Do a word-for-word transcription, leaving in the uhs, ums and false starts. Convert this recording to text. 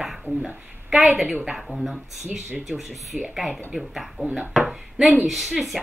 大功能。钙的六大功能其实就是血钙的六大功能。那你试想。